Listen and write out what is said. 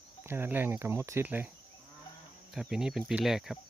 หน้าแล้งนี่ก็หมดสิทธิ์เลย แต่ปีนี้เป็นปีแรกครับ